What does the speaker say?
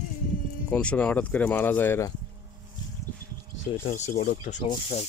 কোন সময় হঠাৎ করে মারা যায় এরা। তো এটা হচ্ছে বড় একটা সমস্যা।